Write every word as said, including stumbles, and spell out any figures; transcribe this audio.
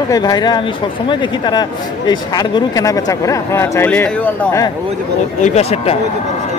এই ভাইরা আমি সবসময় দেখি তারা এই ষাঁড় গরু কেনা বেচা করে। আপনারা চাইলে হ্যাঁ ওই পাশেরটা।